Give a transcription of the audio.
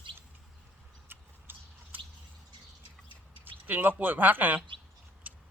กินบะกล้วยพักไง